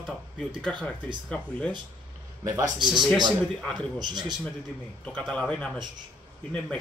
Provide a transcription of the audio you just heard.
Τα ποιοτικά χαρακτηριστικά που λες με βάση την τιμή, σε σχέση με την, ακριβώς, σε σχέση με την τιμή. Το καταλαβαίνει αμέσως. Είναι